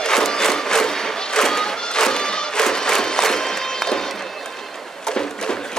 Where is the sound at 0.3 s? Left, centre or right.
Left.